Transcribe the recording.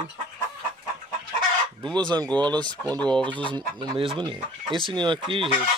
Duas angolas pondo ovos no mesmo ninho. Esse ninho aqui, gente,